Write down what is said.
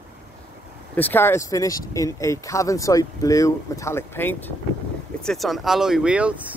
This car is finished in a Cavansite blue metallic paint. It sits on alloy wheels.